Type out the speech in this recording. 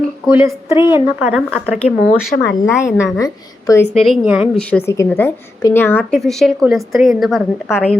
കുലസ്ത്രീ എന്ന പദം അത്രയ്ക്ക് മോശമല്ല എന്നാണ് പേഴ്സണലി ഞാൻ വിശ്വസിക്കുന്നത്. പിന്നെ ആർട്ടിഫിഷ്യൽ കുലസ്ത്രീ എന്ന് പറയുന്നത്.